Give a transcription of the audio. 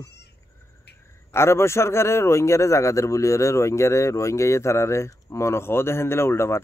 Arobor sorkare Rohingyare zaga der buliyóre, Rohingyare, Rohingyaye tarare mone hoó de héndilla uldha.